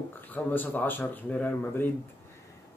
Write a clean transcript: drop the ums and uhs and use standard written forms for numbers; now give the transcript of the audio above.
15 لريال مدريد.